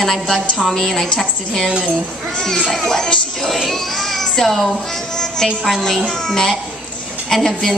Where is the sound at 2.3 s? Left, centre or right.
Centre.